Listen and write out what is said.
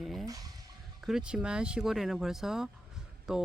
그렇지만 시골에는 벌써 또